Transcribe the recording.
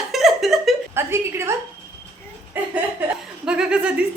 अद्विक, इकडे बघ. बघा कसं दिसत.